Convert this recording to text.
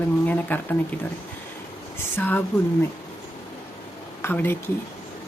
ഇങ്ങനെ കറക്റ്റ് നിൽക്കിയിട്ട് പറയും, സാബു ഇന്ന് അവിടേക്ക്.